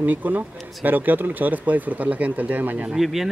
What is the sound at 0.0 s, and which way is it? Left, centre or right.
Speech, right.